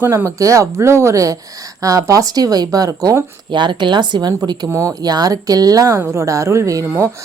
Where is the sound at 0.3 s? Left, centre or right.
Right.